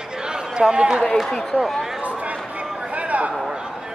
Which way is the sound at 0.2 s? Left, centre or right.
Centre.